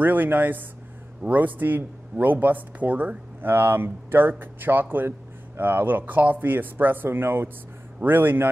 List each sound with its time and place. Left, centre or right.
0.0 s speech: right
3.4 s speech: right